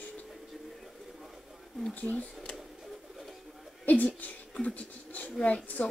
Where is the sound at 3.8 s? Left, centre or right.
Left.